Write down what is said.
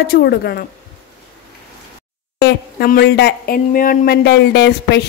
കൊടുക്കണം. നമ്മളുടെ എൻവയോൺമെന്റൽ day special.